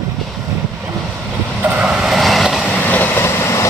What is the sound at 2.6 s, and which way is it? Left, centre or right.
Vehicle, left.